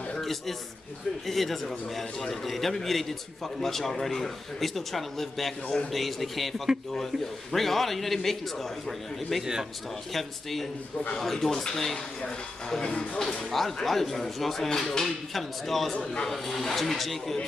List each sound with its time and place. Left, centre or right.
0.2 s a man's voice: centre
9.4 s a man's voice: centre
10.1 s speech: centre
13.1 s speech: centre
13.5 s speech: centre
15.9 s speech: centre